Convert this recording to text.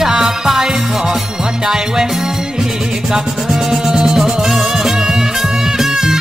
จากไปทอดหัวใจไว้ให้กับเธอ